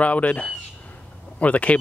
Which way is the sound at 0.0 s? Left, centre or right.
Left.